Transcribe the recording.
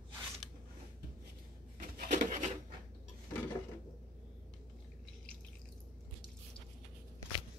(no speech)